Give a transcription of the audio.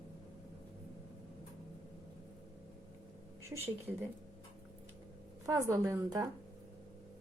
Şu şekilde fazlalığını da.